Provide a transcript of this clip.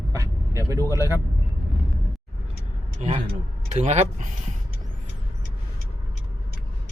ไปเดี๋ยวไปดูกันเลยครับ นี่ฮะถึงแล้วครับ